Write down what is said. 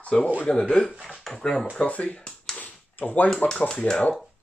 So what we're going to do, I've ground my coffee, I've weighed my coffee out.